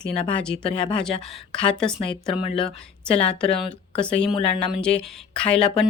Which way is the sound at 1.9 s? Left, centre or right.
Centre.